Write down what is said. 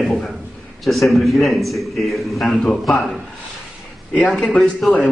Epoca. C'è sempre Firenze che ogni tanto appare. E anche questo è